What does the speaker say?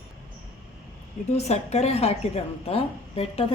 ಇದು ಸಕ್ಕರೆ ಹಾಕಿದಂಥ ಬೆಟ್ಟದ.